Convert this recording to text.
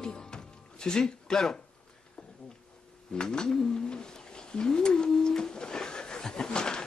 Sí, sí, claro.